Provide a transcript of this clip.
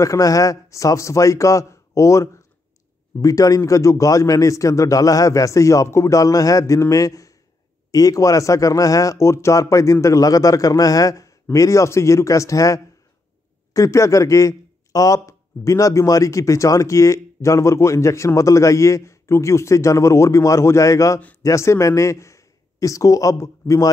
रखना है साफ़ सफाई का, और बीटाडीन का जो गाज मैंने इसके अंदर डाला है वैसे ही आपको भी डालना है। दिन में एक बार ऐसा करना है और 4-5 दिन तक लगातार करना है। मेरी आपसे ये रिक्वेस्ट है, कृपया करके आप बिना बीमारी की पहचान किए जानवर को इंजेक्शन मत लगाइए, क्योंकि उससे जानवर और बीमार हो जाएगा। जैसे मैंने इसको अब बीमारी।